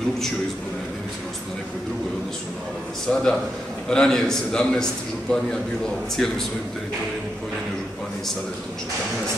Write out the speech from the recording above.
Drukčijoj izbornoj jedinici, odnosno nekoj drugoj u odnosu na ovo do sada. Ranije je 17 županija bilo cijelim svojim teritorijem u pojedinoj županiji, sada je to 14.